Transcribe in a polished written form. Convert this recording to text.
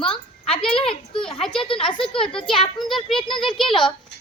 मग आपल्याला ह्याच्यातून असं कळतं की आपण जर प्रयत्न जर केलं.